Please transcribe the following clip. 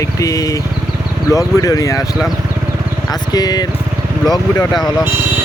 একটি blog video নিয়ে আসলাম। আজকের ব্লগ ভিডিওটা হলো